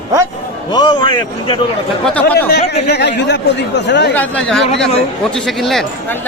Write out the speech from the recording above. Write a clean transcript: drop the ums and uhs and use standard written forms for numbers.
কত কত? 25-এ কিনলেন?